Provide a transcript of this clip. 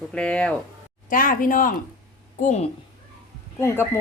สุกแล้ว จ้าพี่น้อง กุ้งกับหมู